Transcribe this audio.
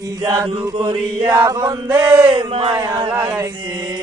জাদু করিয়া বন্দে মায়া লাগাইছে।